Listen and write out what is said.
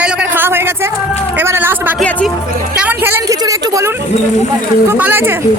লোকের খাওয়া হয়ে গেছে, এবারে লাস্ট বাকি আছি। কেমন খেলেন খিচুড়ি একটু বলুন? খুব ভালো আছে।